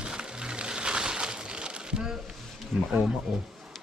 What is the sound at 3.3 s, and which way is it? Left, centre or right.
Speech, centre.